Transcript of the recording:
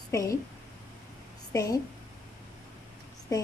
Stay. Stay. Stay.